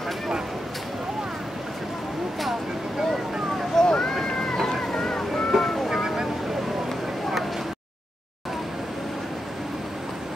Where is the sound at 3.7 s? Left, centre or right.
Centre.